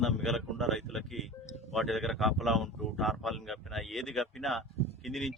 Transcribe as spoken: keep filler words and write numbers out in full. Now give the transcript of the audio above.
మిగలకుండా రైతులకి వాటి దగ్గర కాపలా ఉంటూ టార్పాలిన్ కప్పినా ఏది కప్పినా కింది నుంచి.